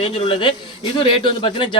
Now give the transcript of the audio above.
ரேஞ்சில் உள்ளது. இது ரேட் வந்து பார்த்தீங்கன்னா.